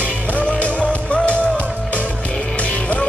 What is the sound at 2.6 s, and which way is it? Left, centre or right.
Music, left.